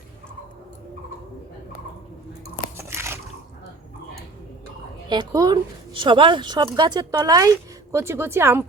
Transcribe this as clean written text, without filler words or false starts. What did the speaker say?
এখন সব গাছের তলায় কচি কচি আম।